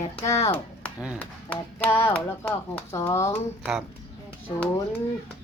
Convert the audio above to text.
89 89 แล้วก็ 62 ครับ 0